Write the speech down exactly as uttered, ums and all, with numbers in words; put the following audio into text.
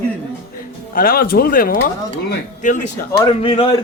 আরে আমার ঝোল দে মামা, তেল দিস না। আরে মিনয়ের।